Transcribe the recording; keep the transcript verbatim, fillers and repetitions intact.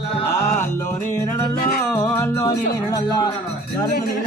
ఆ అల్లో నీరడల్లో అల్లో నీరడల్లా.